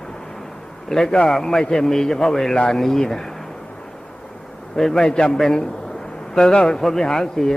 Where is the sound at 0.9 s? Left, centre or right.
Centre.